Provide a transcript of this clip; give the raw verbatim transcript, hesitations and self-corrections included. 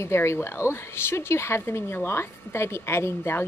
Very well. Should you have them in your life, they be adding value.